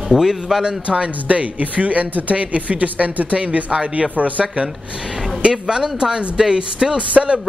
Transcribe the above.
With Valentine's Day, if you just entertain this idea for a second, if Valentine's Day still celebrates